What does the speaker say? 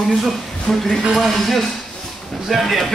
Внизу мы перекрываем здесь, взяли.